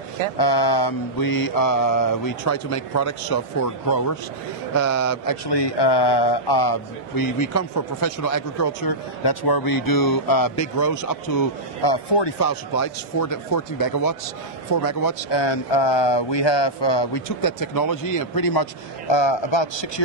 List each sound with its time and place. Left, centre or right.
0.4 s mantra: left
12.4 s speech: left
15.3 s speech: left